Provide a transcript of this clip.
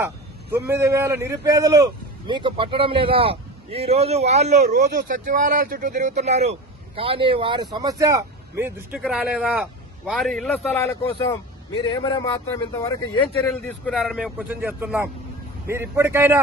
9,000 నిరుపేదలు మీకు పట్టడం లేదా? ఈ రోజు వాళ్ళు రోజు సచివాలయాల చుట్టూ తిరుగుతున్నారు, కానీ వారి సమస్య మీ దృష్టికి రాలేదా? వారి ఇళ్ల స్థలాల కోసం మీరు ఏమైనా మాత్రం ఇంతవరకు ఏం చర్యలు తీసుకున్నారని మేము క్వశ్చన్ చేస్తున్నాం. మీరు ఇప్పటికైనా.